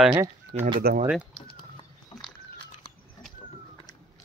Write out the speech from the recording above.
आए हैं, ये हैं दादा हमारे।